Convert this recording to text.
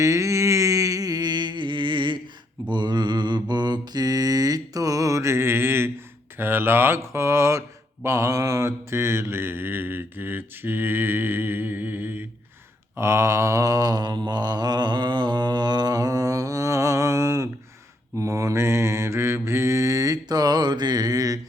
বলবো কি তোরে, খেলা ঘর বাঁধতে লেগেছি। আমার মনের ভিতরে।